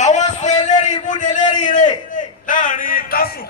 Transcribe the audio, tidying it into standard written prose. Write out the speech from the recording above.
Àwọn sọ eléri ibú de lérí rẹ̀. Láàrin kásùn.